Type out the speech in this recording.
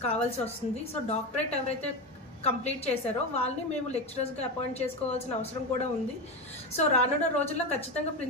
కావాల్సి వస్తుంది. So doctorate ఎవరైతే కంప్లీట్ చేశారో వాళ్ళని మేము లెక్చరర్స్గా అపాయింట్ చేసుకోవాల్సిన అవసరం కూడా ఉంది. సో రానున్న రోజుల్లో ఖచ్చితంగా.